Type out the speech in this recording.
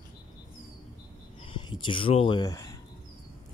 И тяжелые.